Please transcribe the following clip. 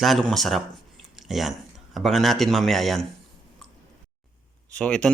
Lalong masarap. Ayan. Abangan natin mamaya yan. So ito.